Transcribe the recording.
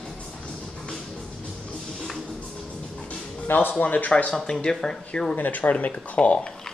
I also want to try something different. Here we're going to try to make a call.